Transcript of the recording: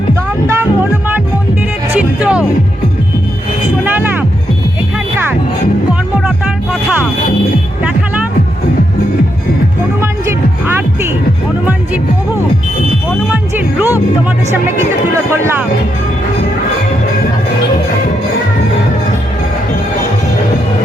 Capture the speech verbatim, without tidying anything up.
দমদম হনুমান মন্দিরের চিত্র শোনালাম, এখানকার কর্মরতার কথা দেখালাম, হনুমানজির আরতি, হনুমানজি প্রভু, হনুমানজির রূপ তোমাদের সামনে কিন্তু তুলে ধরলাম।